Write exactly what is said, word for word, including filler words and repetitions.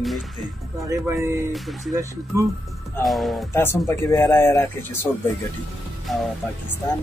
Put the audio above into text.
میچ دی، په هغې باندې تبصره شو کوو. او تاسو هم پکې بیا رایه راکړئ چې څوک به یې ګټي. او پاکستان.